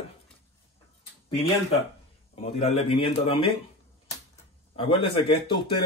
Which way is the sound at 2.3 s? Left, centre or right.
Centre.